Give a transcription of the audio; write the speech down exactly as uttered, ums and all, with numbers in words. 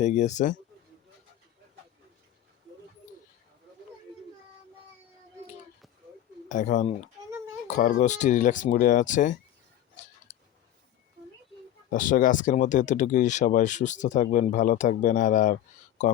হয়ে গিয়েছে। এখন খরগোশটি রিল্যাক্স মুডে আছে। দর্শক, আজকের মতো এতটুকুই। সবাই সুস্থ থাকবেন, ভালো থাকবেন আর আর।